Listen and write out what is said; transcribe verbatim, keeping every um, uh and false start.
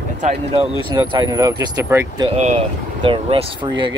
And tighten it up, loosen it up, tighten it up, just to break the, uh, the rust free, I guess.